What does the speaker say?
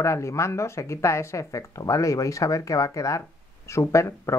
Ahora limando se quita ese efecto, ¿vale? Y vais a ver que va a quedar súper.